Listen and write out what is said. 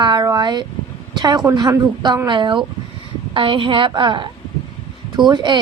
Are right. ใช่คุณทำถูกต้องแล้ว I have a toothache.